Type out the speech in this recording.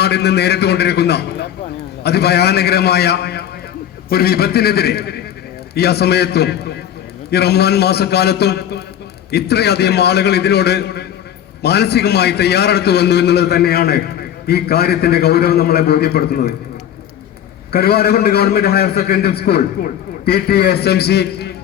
ഇന്ന് നേരിട്ടുകൊണ്ടിരിക്കുന്ന അതിഭയാനകരമായ ഒരു വിപത്തിനെതിരെ ഈ അസമയത്തും ഈ റമദാൻ മാസക്കാലത്തും ഇത്രയധികം ആളുകൾ ഇതിനോട് മാനസികമായി തയ്യാറെടുത്തു വന്നു എന്നുള്ളത് തന്നെയാണ് ഈ കാര്യത്തിന്റെ ഗൗരവം നമ്മളെ ബോധ്യപ്പെടുത്തുന്നത്. Karuvarakundu Government Higher Secondary School PTA SMC.